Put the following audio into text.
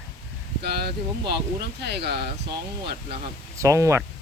ก็ที่ผมบอกอูน้ำชัยก็สองงวดแล้วครับ สองงวด